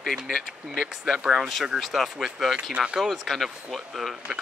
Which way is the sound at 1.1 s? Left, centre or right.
Centre.